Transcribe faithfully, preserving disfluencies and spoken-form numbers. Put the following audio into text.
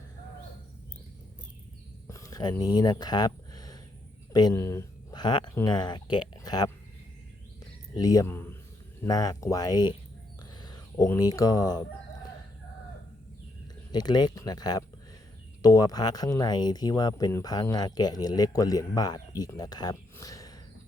อันนี้นะครับ เป็นพระงาแกะครับ เลี่ยมนาคไว้ องค์นี้ก็ เล็กๆนะครับ ตัวพระข้างในที่ว่าเป็นพระงาแกะเนี่ยเล็กกว่าเหรียญบาทอีกนะครับ